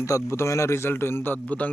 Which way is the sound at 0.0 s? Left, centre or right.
Left.